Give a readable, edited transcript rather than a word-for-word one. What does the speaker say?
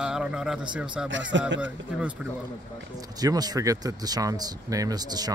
I don't know. I'd have to see him side by side, but he moves pretty well. Do you almost forget that Deshaun's name is Deshaun?